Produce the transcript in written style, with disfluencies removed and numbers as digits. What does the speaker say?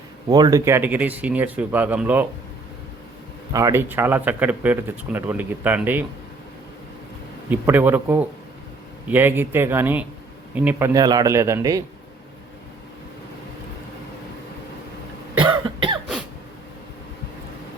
Old category seniors విభాగంలో ఆడి చాలా చక్కటి పేరు తెచ్చుకున్నటువంటి గిత్త అండి. ఇప్పటి వరకు ఏ గిత్తే కానీ ఇన్ని పందాలు ఆడలేదండి.